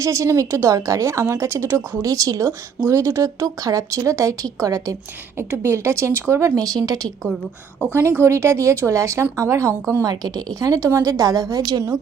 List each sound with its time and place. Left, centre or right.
0.0 s a woman's voice: right
5.4 s a woman's voice: right
7.9 s a woman's voice: right
10.0 s a woman's voice: right